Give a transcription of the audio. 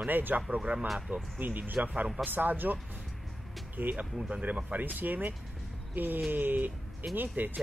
Non è già programmato, quindi bisogna fare un passaggio che appunto andremo a fare insieme e niente,